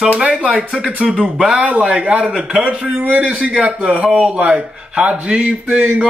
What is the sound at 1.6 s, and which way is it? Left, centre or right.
A man's voice, right.